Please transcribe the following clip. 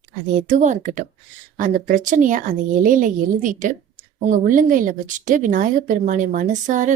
அது எதுவாக இருக்கட்டும், அந்த பிரச்சனையை அந்த இலையில எழுதிட்டு உங்கள் உள்ளங்கையில் வச்சுட்டு விநாயகர் பெருமானை மனசார.